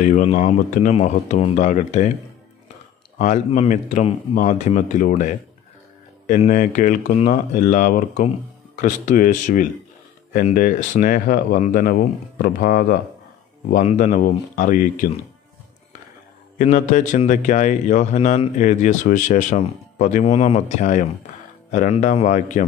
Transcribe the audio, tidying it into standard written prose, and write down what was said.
ദൈവനാമത്തിന് മഹത്വമുണ്ടാകട്ടെ. ആത്മമിത്രം മാധ്യമത്തിലൂടെ എന്നെ കേൾക്കുന്ന എല്ലാവർക്കും ക്രിസ്തു യേശുവിൽ എന്റെ സ്നേഹവന്ദനവും പ്രഭാത വന്ദനവും അറിയിക്കുന്നു. ഇന്നത്തെ ചിന്തയ്ക്കായി യോഹന്നാൻ എഴുതിയ സുവിശേഷം 13-ാം അധ്യായം 2-ാം വാക്യം.